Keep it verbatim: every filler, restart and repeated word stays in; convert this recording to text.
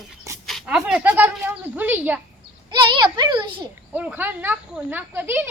આપણે તગારું લેવાનું ભૂલી ગયા. એટલે અહીંયા પડ્યું છે. ઓલું ખાંડ નાખવું નાખવા દી ને.